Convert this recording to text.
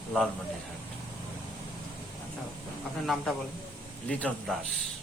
লালমনিরহাট। আচ্ছা, আপনার নামটা বলেন। লিটন দাস।